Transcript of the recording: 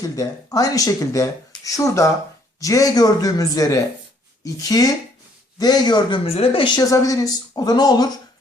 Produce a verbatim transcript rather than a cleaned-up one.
Aynı şekilde şurada C gördüğümüz yere iki, D gördüğümüz yere beş yazabiliriz. O da ne olur?